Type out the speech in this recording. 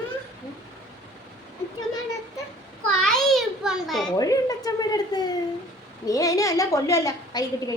കോഴിയുണ്ട് അച്ഛമ്മയുടെ അടുത്ത്. നീ അതിനെ അല്ല കൊല്ലുമല്ല കൈ കിട്ടി.